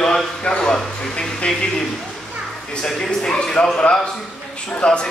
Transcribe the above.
Do que agora. Ele tem que ter equilíbrio. Esse aqui eles têm que tirar o braço e chutar sem.